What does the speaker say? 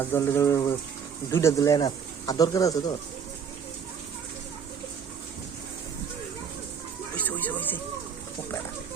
দুইটা দিলে না আর দরকার আছে তো। হইছে হইছে হইছে।